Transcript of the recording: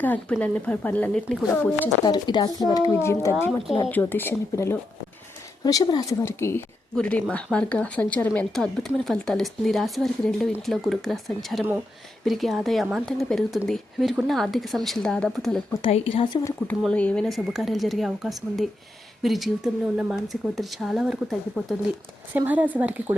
ఆగిపోయిన అన్ని పనులన్నింటినీ కూడా పూర్తి చేస్తారు. ఈ రాశి వారికి విజయం తథ్యమంటున్నారు జ్యోతిష్య నిపుణులు. వృషభ రాశి వారికి గురుడి మార్గ సంచారం ఎంతో అద్భుతమైన ఫలితాలు ఇస్తుంది. ఈ రాశి వారికి రెండో ఇంట్లో గురుగ్రహ సంచారము వీరికి ఆదాయం అమాంతంగా పెరుగుతుంది. వీరికి ఉన్న ఆర్థిక సమస్యలు దాదాపు తొలగిపోతాయి. ఈ రాశి వారి కుటుంబంలో ఏవైనా శుభకార్యాలు జరిగే అవకాశం ఉంది. వీరి జీవితంలో ఉన్న మానసిక ఒత్తిడి చాలా వరకు తగ్గిపోతుంది. సింహరాశి వారికి కూడా.